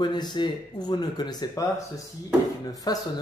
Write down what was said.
Connaissez ou vous ne connaissez pas, ceci est une façonneuse.